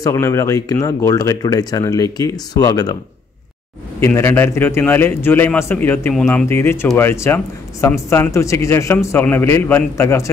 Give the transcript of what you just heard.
സ്വർണ്ണവില അറിയിക്കുന്ന gold rate today ചാനലിലേക്ക് സ്വാഗതം. ഇന്ന് 2024 ജൂലൈ മാസം 23-ാം തീയതി ചൊവ്വാഴ്ച സംസ്ഥാനത്ത് ഉച്ചയ്ക്ക് ശേഷം സ്വർണ്ണവിലയിൽ വൻ തകർച്ച.